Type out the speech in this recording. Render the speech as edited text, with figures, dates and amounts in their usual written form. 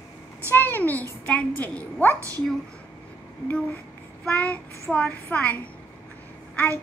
Tell me, Stag Jelly, what you do for fun? I